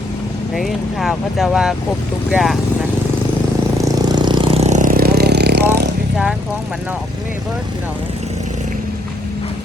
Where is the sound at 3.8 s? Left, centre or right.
Centre; by 5.7 s right.